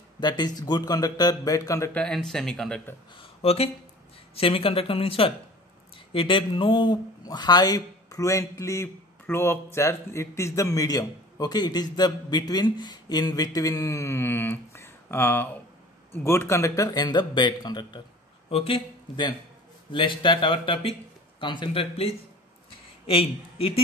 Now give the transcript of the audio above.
That is good conductor, bad conductor and semiconductor. Okay, semiconductor means what? It have no high fluently flow of charge. It is the medium. Okay, it is the between in between good conductor and the bad conductor. Okay, then let's start our topic. Concentrate please. Aim. It